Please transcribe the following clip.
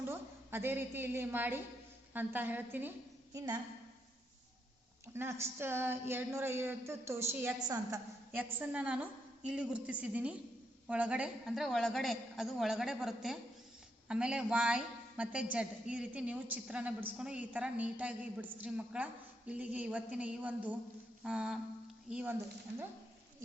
ಅದೇ ರೀತಿ ಇಲ್ಲಿ ಮಾಡಿ ಅಂತ ಹೇಳ್ತೀನಿ. ಇನ್ನು ನೆಕ್ಸ್ಟ್ 250 ತೋಷಿ ಎಕ್ಸ್ ಅಂತ, ಎಕ್ಸನ್ನು ನಾನು ಇಲ್ಲಿ ಗುರುತಿಸಿದ್ದೀನಿ ಒಳಗಡೆ, ಅಂದರೆ ಒಳಗಡೆ, ಅದು ಒಳಗಡೆ ಬರುತ್ತೆ. ಆಮೇಲೆ ವಾಯ್ ಮತ್ತು ಜೆಡ್, ಈ ರೀತಿ ನೀವು ಚಿತ್ರನ ಬಿಡಿಸ್ಕೊಂಡು ಈ ಥರ ನೀಟಾಗಿ ಬಿಡಿಸ್ರಿ ಮಕ್ಕಳ. ಇಲ್ಲಿಗೆ ಇವತ್ತಿನ ಈ ಒಂದು ಅಂದರೆ.